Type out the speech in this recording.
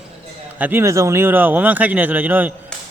အပြည့်မစုံလေးကိုတော့ဝမ်းမခတ်ကျင်တယ်ဆိုတော့ကျွန်တော်။